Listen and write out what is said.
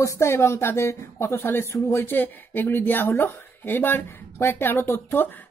অবস্থা এবং তাদের কত সালে শুরু হয়েছে এগুলি দেওয়া হলো। এবার কয়েকটা আরও তথ্য।